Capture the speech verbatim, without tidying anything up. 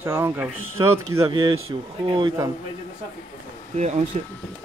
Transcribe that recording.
Ciągał, szczotki zawiesił, chuj tam. Ty, on się...